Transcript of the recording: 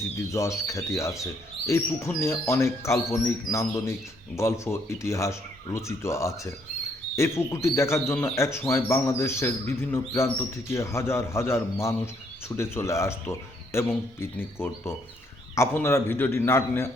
যশ খ্যাতি আছে। এই পুকুর নিয়ে অনেক কাল্পনিক নান্দনিক গল্প ইতিহাস রচিত আছে। এই পুকুরটি দেখার জন্য একসময় বাংলাদেশের বিভিন্ন প্রান্ত থেকে হাজার হাজার মানুষ ছুটে চলে আসতো এবং পিকনিক করত। আপনারা ভিডিওটি না টেনে।